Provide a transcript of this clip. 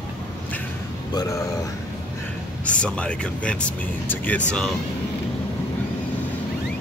But somebody convinced me to get some.